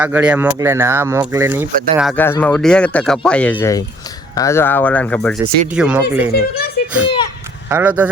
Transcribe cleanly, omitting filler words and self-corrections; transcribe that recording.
આગળિયા મોકલે ને આ મોકલે ને એ પતંગ આકાશમાં ઉડી જાય તો કપાઈ જાય. આ જો આ વાલાને ખબર છે, સીટીયું મોકલે ને. હાલો તો.